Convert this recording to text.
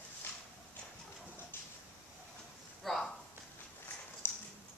Wrong.